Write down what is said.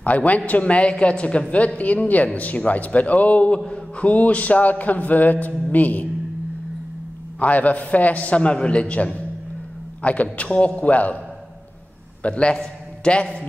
I went to America to convert the Indians, he writes, but oh, who shall convert me? I have a fair sum of religion. I can talk well, but let death